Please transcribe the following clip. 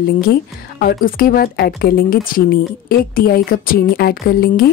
लेंगे और उसके बाद ऐड कर लेंगे चीनी। 1/3 कप चीनी ऐड कर लेंगे।